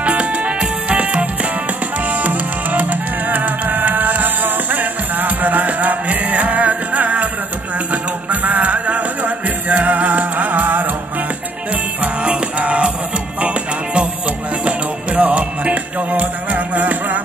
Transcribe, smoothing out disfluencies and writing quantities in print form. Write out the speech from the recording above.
มารำร้องเพลงนามระได้รำเฮฮาถึงน้ำประตุกสนุกนานาเย้ายวนวิญญา รม ถึงคราวดาวประตุกต้องการสมสุขและสนุกพิรมโยตั้งแรงแรงร